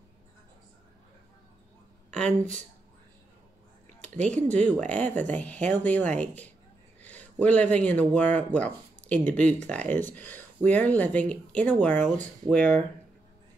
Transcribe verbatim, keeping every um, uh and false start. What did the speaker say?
And they can do whatever the hell they like. We're living in a world, well, in the book that is, we are living in a world where